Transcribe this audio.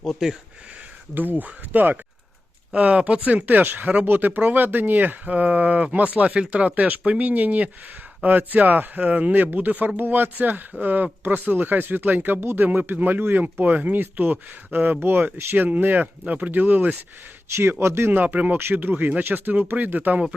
Отих двох. Так. По цим теж роботи проведені, масла, фільтра теж поміняні. Ця не буде фарбуватися. Просили, хай світленька буде. Ми підмалюємо по місту, бо ще не оприділились, чи один напрямок, чи другий. На частину прийде, там.